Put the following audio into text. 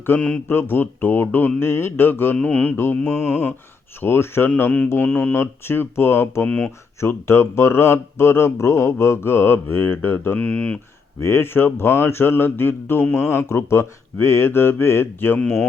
ప్రభు తోడు నీడగనుండుమా. శోషణంబును నర్చి పాపము శుద్ధ పరాత్పర బ్రోవగా వేడదన్. వేషభాషల దిద్దుమా కృప వేద వేద్యమో.